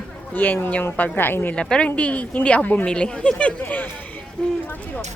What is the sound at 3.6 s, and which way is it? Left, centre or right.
Speech, left.